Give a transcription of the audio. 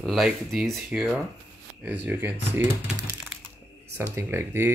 Like these here, as you can see, something like this.